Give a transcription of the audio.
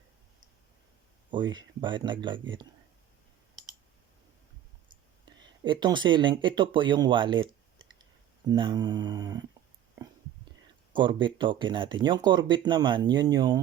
Uy, bakit nag-login? Itong Celink, ito po yung wallet ng Corbit token natin. Yung Corbit naman, yun yung